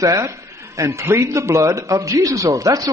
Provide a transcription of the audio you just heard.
That and plead the blood of Jesus over. That's the